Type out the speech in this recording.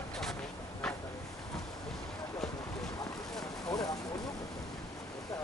俺、鬼。